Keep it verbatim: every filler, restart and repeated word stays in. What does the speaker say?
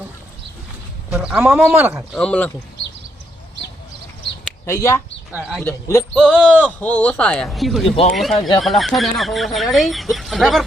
બરાબર, આમાં આમાં આમાં લખાય. આમ લખું. થઈ ગયા? આ- આ ઉધર ઉધર. ઓ હો, ઓછા આયા. ઈ હો ઓછા, એક લાખ છે ને એના હો ઓછા. રેડી? બરાબર.